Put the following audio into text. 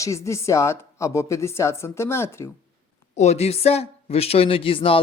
60 або 50 см. От і все. Ви щойно дізналися.